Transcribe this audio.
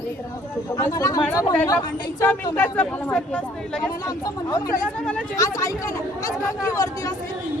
आम्हाला आमचं म्हणणं मांडायचं होतं. मिनिटाचं पुसत नसते लगेच. आम्हाला आमचं म्हणणं अहो, चला ना, मला आज ऐका ना, आज खाकी वर्दी असेल.